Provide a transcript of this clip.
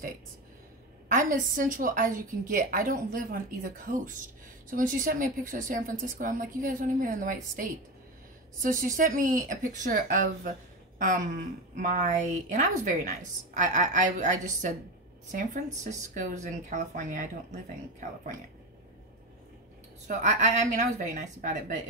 States. I'm as central as you can get. I don't live on either coast. So when she sent me a picture of San Francisco, I'm like, you guys aren't even in the right state. So she sent me a picture of and I was very nice. I just said, San Francisco's in California. I don't live in California. So I mean, I was very nice about it, but